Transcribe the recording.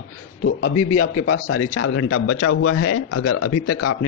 तो अभी भी आपके पास 4.5 घंटा बचा हुआ है। अगर अभी तक आपने